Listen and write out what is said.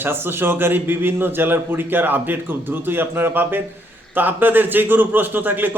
স্বাস্থ্য সহকারী বিভিন্ন জেলার পরীক্ষার আপডেট খুব দ্রুতই আপনারা পাবেন। তো আপনাদের যে কোনো প্রশ্ন থাকলে।